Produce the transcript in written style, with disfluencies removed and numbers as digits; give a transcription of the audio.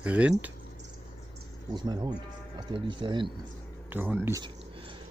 Rind. Wo ist mein Hund? Ach, der liegt da hinten. Der Hund liegt.